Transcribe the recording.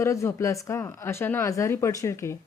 करत झोपलास का? अशानं आजारी पडशील की.